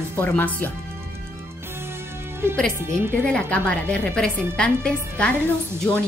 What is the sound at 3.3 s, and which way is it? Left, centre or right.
A woman's voice, centre.